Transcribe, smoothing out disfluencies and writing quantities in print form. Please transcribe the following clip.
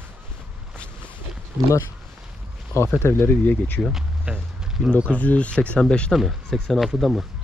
Bunlar afet evleri diye geçiyor. Evet. 1985'te mi? 86'da mı?